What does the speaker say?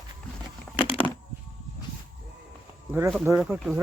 ধরে রাখো, ধরে রাখো, একটু ধরে।